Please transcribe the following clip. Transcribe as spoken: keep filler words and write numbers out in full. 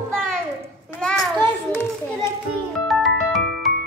Banho. Não, Tu és muito criativo.